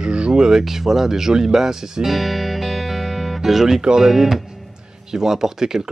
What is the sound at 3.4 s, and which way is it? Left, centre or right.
Speech, centre.